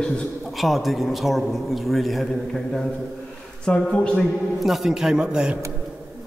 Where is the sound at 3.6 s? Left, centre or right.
Centre.